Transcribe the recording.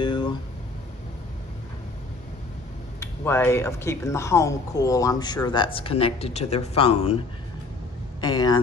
Way of keeping the home cool. I'm sure that's connected to their phone. And